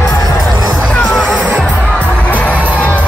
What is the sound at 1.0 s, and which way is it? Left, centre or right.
Music, centre.